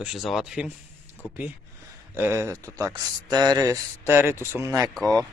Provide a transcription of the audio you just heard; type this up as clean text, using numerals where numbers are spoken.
To się załatwi, kupi. To tak, stery tu są Neko.